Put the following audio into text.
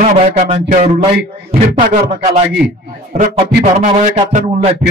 भएका मान्छेहरूलाई फिर्ता गर्नका लागि र कति भर्ना भएका छन् उनलाई।